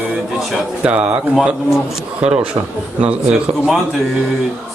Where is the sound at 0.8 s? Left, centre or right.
Centre.